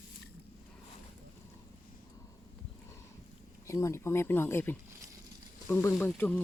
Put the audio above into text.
เห็นบ่นี่พ่อแม่พี่น้องเอ้ยเป็น เบิ่งเบิ่งเบิ่งจุ่ม